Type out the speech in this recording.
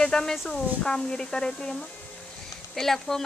તમે શું કામગીરી કરેલી એમાં? પેલા ફોર્મ.